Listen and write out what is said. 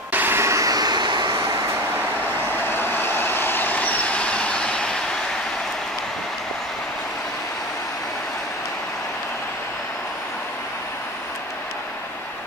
(no speech)